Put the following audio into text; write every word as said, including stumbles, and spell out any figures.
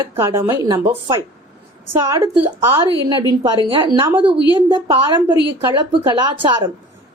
கடமை number five. So அடுத்து ஆறு என்ன அப்படின்னு பாருங்க. நமது உயர்ந்த பாரம்பரிய கலப்பு கலாச்சாரம்.